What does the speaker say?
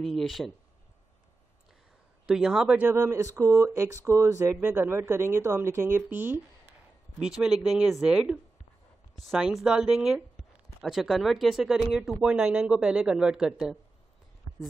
Deviation. तो यहाँ पर जब हम इसको x को z में कन्वर्ट करेंगे तो हम लिखेंगे p, बीच में लिख देंगे z, science डाल देंगे। अच्छा, कन्वर्ट कैसे करेंगे? 2.99 को पहले कन्वर्ट करते हैं।